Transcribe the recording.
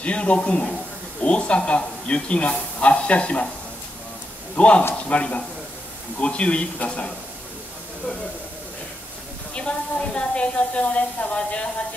16号大阪行きが発車します。ドアが閉まります。ご注意ください。 2番乗り場停車中の列車は18。